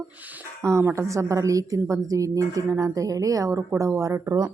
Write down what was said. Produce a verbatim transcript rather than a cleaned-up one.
Mutton ಸಾಂಬಾರಲ್ಲಿ ಈಗ ತಿಂದು ಬಂದಿದ್ದೀವಿ, ಇನ್ನೇನು ತಿನ್ನೋಣ ಅಂತ ಹೇಳಿ ಅವರು ಕೂಡ ಹೊರಟರು.